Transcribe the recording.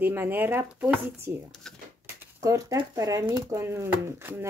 De manera positiva. Cortar para mí con una.